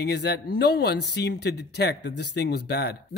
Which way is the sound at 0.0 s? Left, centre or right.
Left.